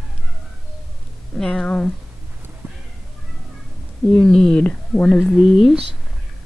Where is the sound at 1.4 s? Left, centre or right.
Centre.